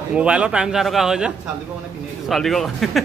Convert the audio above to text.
মোবাইলৰ টাইম চাই থকা হয় যে। ছোৱালীক।